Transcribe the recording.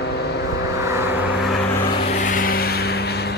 (no speech)